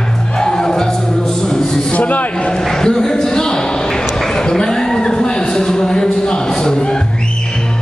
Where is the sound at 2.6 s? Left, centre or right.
Centre.